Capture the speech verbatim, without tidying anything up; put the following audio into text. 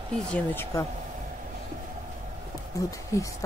Резиночка. Вот есть.